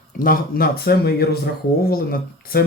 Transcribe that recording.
На це ми і розраховували, на це.